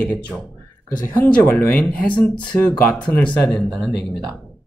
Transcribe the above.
되겠죠. 그래서 현재 완료인 hasn't gotten을 써야 된다는 얘기입니다.